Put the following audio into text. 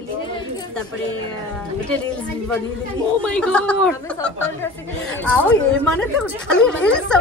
ତାପରେ ଗୋଟେ ରିଲ୍ସ ବି ବନେଇଦେଲି। ଓ ମାଇ ଗଡ୍! ଆଉ ଏମାନେ ତ ଖାଲି ରିଲ୍ସ।